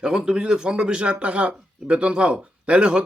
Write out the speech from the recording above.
এখন তুমি যদি 15-20 হাজার টাকা বেতন পাও, তাহলে হয়তো।